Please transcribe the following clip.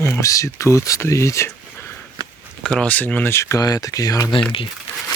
Ось і тут стоїть. Красень мене чекає, такий гарненький.